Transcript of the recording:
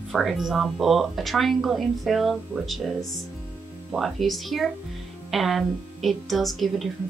For example, a triangle infill, which is what I've used here, and it does give a different